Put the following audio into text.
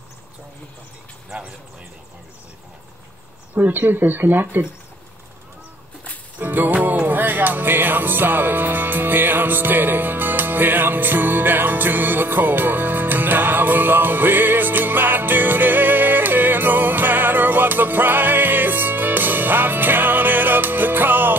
What's wrong with you, Pumpy? Now I hit play and it'll probably play fine. Bluetooth is connected. The door. There you go. Hey, I'm solid. Hey, I'm steady. Hey, I'm true down to the core. And I will always do my duty, no matter what the price. I've counted up the cost.